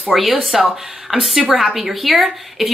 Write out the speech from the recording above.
for you. So I'm super happy you're here. If you